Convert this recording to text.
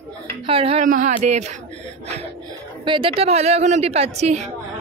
হর হর মহাদেব। ওয়েদারটা ভালো এখন অবধি পাচ্ছি।